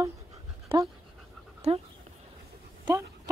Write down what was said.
Down, down, down.